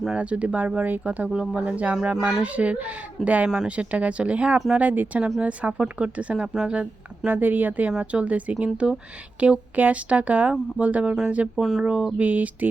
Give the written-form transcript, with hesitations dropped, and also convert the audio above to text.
আপনারা যদি বারবার এই কথাগুলো বলেন যে আমরা মানুষের দেয় মানুষের টাকায় চলি, হ্যাঁ আপনারাই দিচ্ছেন, আপনারা সাপোর্ট করতেছেন, আপনাদের ইয়াতেই আমরা চলতেছি, কিন্তু কেউ ক্যাশ টাকা বলতে পারবে না যে 15, 20,